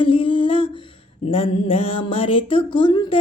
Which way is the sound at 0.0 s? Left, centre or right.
Centre.